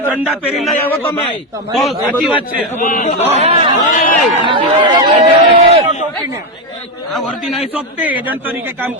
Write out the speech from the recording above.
ઝંડા પહેરી લઈ આવો તમે તો સાચી વાત છે. આ વર્દી નહીં સોંપતી, એજન્ટ તરીકે કામ.